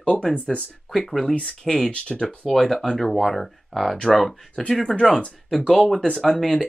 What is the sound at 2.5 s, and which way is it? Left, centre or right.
Speech, centre.